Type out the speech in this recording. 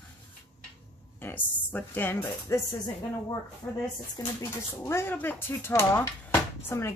And it slipped in, but this isn't going to work for this. It's going to be just a little bit too tall. So I'm going to